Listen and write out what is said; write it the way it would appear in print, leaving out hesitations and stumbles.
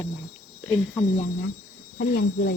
นะเป็นพะเนียงนะพะเนียงคืออะไร